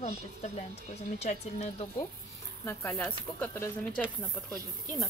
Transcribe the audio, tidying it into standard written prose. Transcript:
Вам представляем такую замечательную дугу на коляску, которая замечательно подходит и на